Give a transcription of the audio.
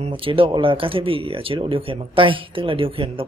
Một chế độ là các thiết bị ở chế độ điều khiển bằng tay, tức là điều khiển độc.